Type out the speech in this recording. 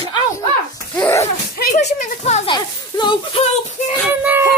Ow, ah. Hey. Push him in the closet. No, help! Get in there!